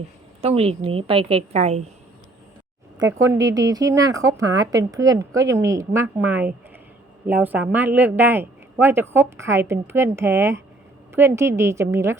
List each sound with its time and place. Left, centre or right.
0.4 s a woman's voice: right
3.0 s speech: centre